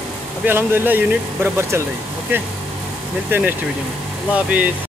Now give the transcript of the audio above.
अभी अल्हम्दुलिल्लाह यूनिट बराबर चल रही है। ओके, मिलते हैं नेक्स्ट वीडियो में। अल्लाह हाफिज़।